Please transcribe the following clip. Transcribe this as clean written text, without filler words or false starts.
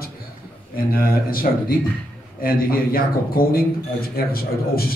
En Zuiderdiep. En de heer Jacob Koning, ergens uit Oosten.